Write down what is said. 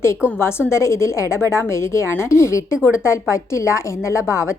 ത്തേക്കും വസുന്ധര ഇതിൽ ഇടപെടാൻ വരികയാണ്. ഇനി വിട്ടുകൊടുത്താൽ പറ്റില്ല എന്നുള്ള ഭാവ.